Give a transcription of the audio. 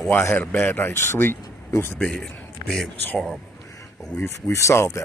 Why I had a bad night's sleep, it was the bed. The bed was horrible. But we've solved that.